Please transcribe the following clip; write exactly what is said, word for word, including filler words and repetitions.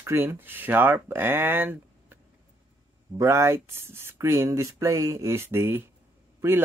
Screen, sharp and bright screen display is the